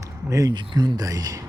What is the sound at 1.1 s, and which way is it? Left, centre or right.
Speech, right.